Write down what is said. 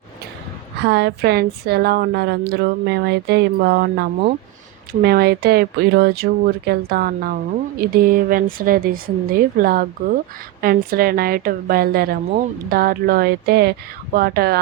Hi friends, ఎలా ఉన్నారు అందరూ? మేమైతే బాగున్నాము. మేమైతే ఈరోజు ఊరికి వెళ్తా ఉన్నాము. ఇది వెన్స్డే తీసింది vlog. Wednesday night బయలుదేరాము. దారిలో అయితే వాటర్.